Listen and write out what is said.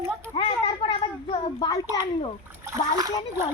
হ্যাঁ, তারপর আবার বালতি আনলো, বালতি এনে জল।